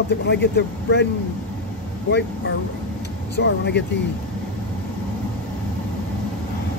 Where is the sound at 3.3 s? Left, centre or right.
Left.